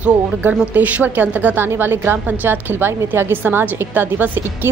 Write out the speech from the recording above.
और गढ़मुक्तेश्वर के अंतर्गत आने वाले ग्राम पंचायत खिलवाई में त्यागी समाज एकता दिवस 21